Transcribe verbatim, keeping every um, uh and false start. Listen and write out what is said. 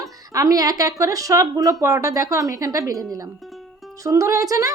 আমি এক এক করে সবগুলো পরোটা দেখো আমি এখানটা বেলে নিলাম। সুন্দর হয়েছে না?